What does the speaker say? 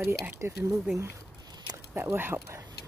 Body active and moving. That will help.